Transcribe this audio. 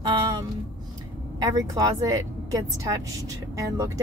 Every closet gets touched and looked